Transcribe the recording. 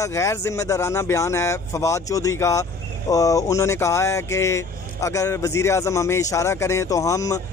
गैर ज़िम्मेदाराना बयान है फवाद चौधरी का। उन्होंने कहा है कि अगर वज़ीर आज़म हमें इशारा करें तो हम।